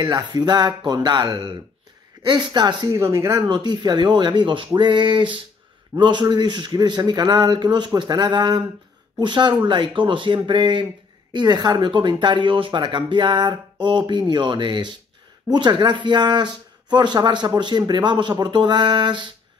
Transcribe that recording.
En la ciudad condal. Esta ha sido mi gran noticia de hoy, amigos culés. No os olvidéis suscribirse a mi canal, que no os cuesta nada, pulsar un like como siempre y dejarme comentarios para cambiar opiniones. Muchas gracias. Forza Barça por siempre, vamos a por todas.